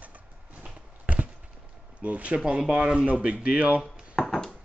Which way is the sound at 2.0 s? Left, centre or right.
Right.